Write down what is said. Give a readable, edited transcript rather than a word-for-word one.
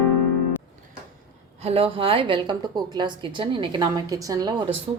Hello hi, welcome to Kokila's kitchen. இன்றைக்கி நம்ம கிச்சனில் ஒரு